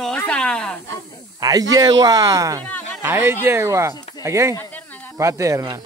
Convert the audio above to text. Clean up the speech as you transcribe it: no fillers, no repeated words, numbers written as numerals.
Ahí yegua. Ahí yegua. ¿A quién? Paterna.